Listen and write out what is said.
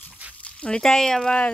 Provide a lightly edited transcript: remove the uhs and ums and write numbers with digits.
Ahorita ella va.